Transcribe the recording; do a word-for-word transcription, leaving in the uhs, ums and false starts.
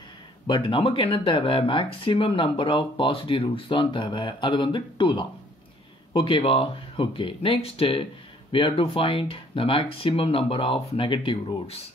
But நமக்கு என்ன தேவை? Maximum number of positive roots தான் தேவை. அது வந்து டூ தான். ஓகேவா? Okay, next we have to find the maximum number of negative roots.